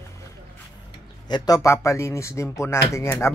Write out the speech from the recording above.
Ito, papalinis din po natin yan.